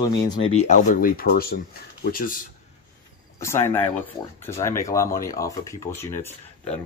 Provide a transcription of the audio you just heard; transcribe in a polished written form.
Means maybe elderly person, which is a sign that I look for because I make a lot of money off of people's units that